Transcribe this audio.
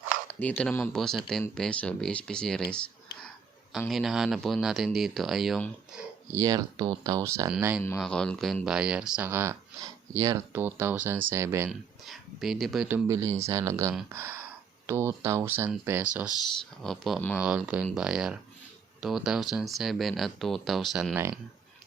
Dito naman po sa 10 peso BSP series, ang hinahanap po natin dito ay yung year 2009 mga ka-old coin buyer, saka year 2007. Pwede po itong bilhin sa halagang 2,000 pesos. Opo mga ka-old coin buyer, 2007 at 2009.